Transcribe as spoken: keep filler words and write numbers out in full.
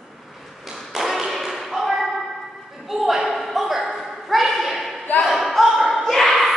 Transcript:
Right here. Over. Good boy. Over. Right here. Go. Over. Yes!